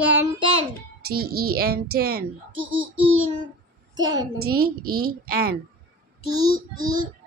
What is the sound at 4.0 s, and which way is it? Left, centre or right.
Speech, centre.